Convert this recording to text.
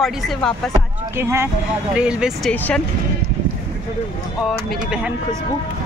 पौड़ी से वापस आ चुके हैं रेलवे स्टेशन और मेरी बहन खुशबू।